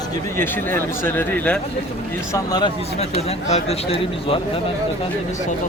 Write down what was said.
Gibi yeşil elbiseleriyle insanlara hizmet eden kardeşlerimiz var. Hemen Efendimiz sallallahu